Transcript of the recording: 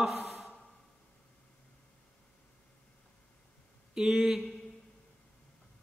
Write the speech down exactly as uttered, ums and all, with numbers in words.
A.